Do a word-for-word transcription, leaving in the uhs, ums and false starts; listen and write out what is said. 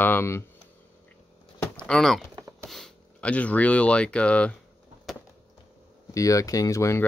Um, I don't know. I just really like uh, the uh, King's Wind.